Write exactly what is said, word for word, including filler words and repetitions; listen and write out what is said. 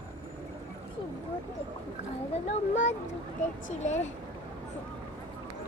ছিলে।